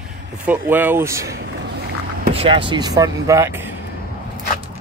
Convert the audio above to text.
The footwells, the chassis front and back.